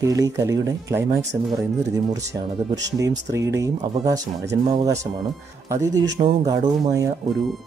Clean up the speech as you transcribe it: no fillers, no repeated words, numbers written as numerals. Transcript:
കേളി കലയുടെ ക്ലൈമാക്സ് എന്ന് പറയുന്നത് രതിമൂർച്ചയാണ്. അത് പുരുഷന്റെയും സ്ത്രീയുടെയും അവകാശമാണ്, ജന്മാവകാശമാണ്. അതിതീക്ഷ്ണവും ഗാഢവുമായ ഒരു